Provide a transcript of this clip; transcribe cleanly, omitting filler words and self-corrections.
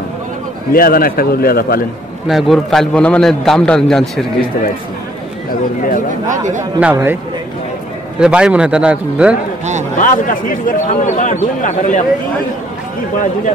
লিয়া যান একটা গরু লিয়া যা পালেন। না গরু পালবো না, মানে দামটা জানছি আর কি। বুঝতে পারছি। গরু লিয়া যান। না ভাই, এটা ভাই মনে হয় তা না আপনাদের?